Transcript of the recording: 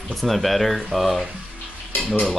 What's in that batter? Miller.